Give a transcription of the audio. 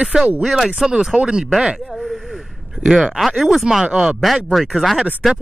It felt weird, like something was holding me back. Yeah, it was my back brake, because I had to step